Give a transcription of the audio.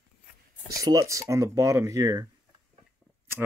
Sluts on the bottom here.